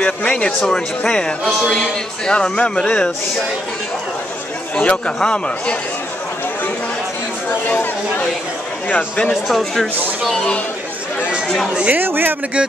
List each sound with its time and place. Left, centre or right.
0.0 s a sound: left
0.7 s speech: centre
4.7 s a man's voice: centre
7.4 s speech: left
9.3 s speech: centre
11.4 s speech: centre
11.9 s speech: right